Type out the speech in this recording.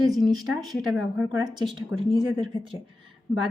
যে জিনিসটা সেটা ব্যবহার করার চেষ্টা করি নিজেদের ক্ষেত্রে।